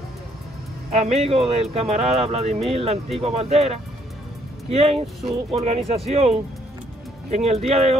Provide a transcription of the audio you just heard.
Amigo del camarada Vladimir La Antigua Valdera, quien su organización en el día de